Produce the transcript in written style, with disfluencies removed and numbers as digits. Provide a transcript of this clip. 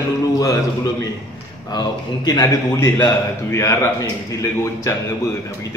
Dulu lah sebelum ni. Mungkin ada tulis lah, tulis Arab ni, sila goncang ke apa. Tapi kita